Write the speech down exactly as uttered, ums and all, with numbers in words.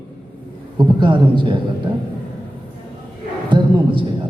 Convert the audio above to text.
ఉపకారం చేయాలట, ధర్మము చేయాలి.